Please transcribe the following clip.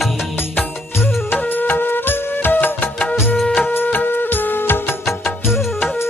(no speech)